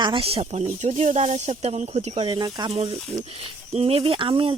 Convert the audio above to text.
দাঁড়ার সাপ অনেক, যদিও দাঁড়ার সাপ তেমন ক্ষতি করে না, কামড় মেবি আমি।